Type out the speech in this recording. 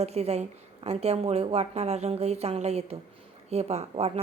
परतली जाईल आणि त्यामुळे वाटणाला रंगही चांगला येतो. हे पहा, वाटणा.